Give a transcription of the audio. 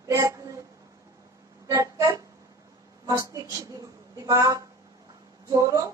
प्रयत्न, डटकर, मस्तिष्क, दिमाग, जोरों।